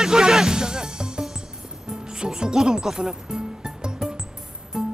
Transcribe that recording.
Sokodum kafana.